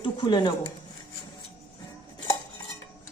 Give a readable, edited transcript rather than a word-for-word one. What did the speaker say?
একটু খুলে নেব।